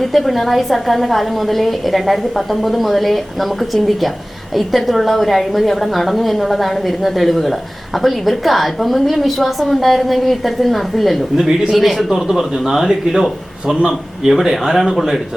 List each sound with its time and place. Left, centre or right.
0.0 s a woman's voice: centre